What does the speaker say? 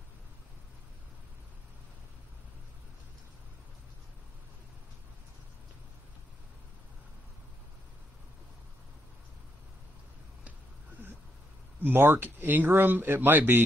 Mark Ingram, it might be.